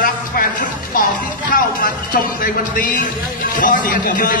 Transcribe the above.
รักแฟนฟุตบอลที่เข้ามาชมในวันนี้ ขอเสียงกับ